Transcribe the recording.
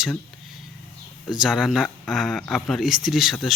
যারা না আপনার স্ত্রীর সাথে।